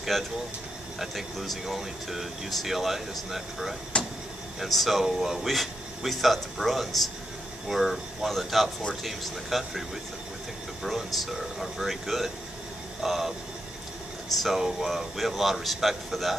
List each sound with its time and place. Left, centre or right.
0.9 s speech: centre
3.9 s vehicle: left
4.6 s speech: centre
14.4 s speech: centre